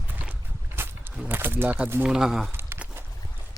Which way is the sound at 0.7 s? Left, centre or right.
Right.